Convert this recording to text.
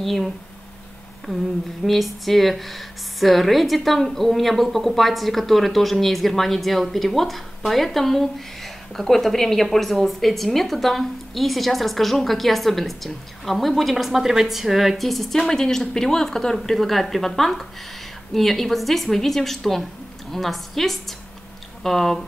И вместе с Reddit у меня был покупатель, который тоже мне из Германии делал перевод, поэтому какое-то время я пользовалась этим методом, и сейчас расскажу вам, какие особенности. Мы будем рассматривать те системы денежных переводов, которые предлагает Приватбанк. И вот здесь мы видим, что у нас есть.